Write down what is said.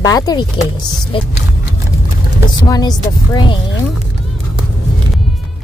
Battery case. This one is the frame.